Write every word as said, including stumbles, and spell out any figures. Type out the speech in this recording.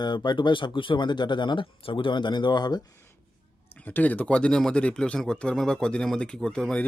পাই two পাই সব কিছু আমাদের যেটা জানার সব কিছু আমাদের জানিয়ে দেওয়া হবে, ঠিক আছে? তো কদিনের মধ্যে রিপ্লেসমেন্ট করতে পারবেন বা কদিনের মধ্যে কী করতে পারবেন।